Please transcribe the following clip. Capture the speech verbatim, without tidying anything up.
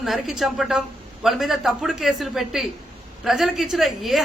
నరికి చంపటం, వాళ్ళ మీద తప్పుడు కేసులు పెట్టి ప్రజలకు ఇచ్చిన ఏ